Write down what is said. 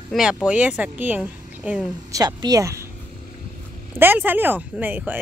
Me apoyes aquí en chapear. De él salió, me dijo.